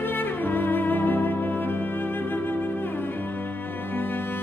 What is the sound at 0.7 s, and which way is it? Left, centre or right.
Music, left.